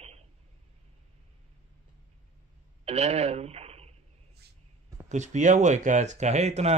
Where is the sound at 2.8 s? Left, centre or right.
Centre.